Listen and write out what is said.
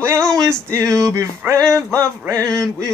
Will we still be friends, my friend?